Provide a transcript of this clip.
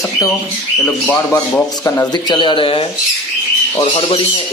सकते हो ये लोग बार बार बॉक्स का नज़दीक चले आ रहे हैं और हड़बड़ी में।